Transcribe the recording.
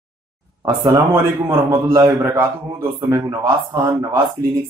अस्सलामुअलैकुम वरहमतुल्लाहि वबरकातुहू। दोस्तों, मैं हूं नवाज खान, नवाज क्लिनिक।